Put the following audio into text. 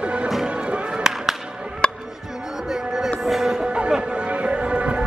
27.5です。